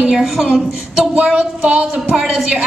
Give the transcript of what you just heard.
Your home. The world falls apart as your